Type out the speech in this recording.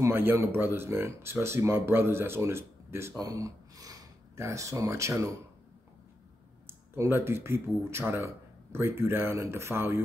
My younger brothers, man, especially my brothers that's on that's on my channel. Don't let these people try to break you down and defile you.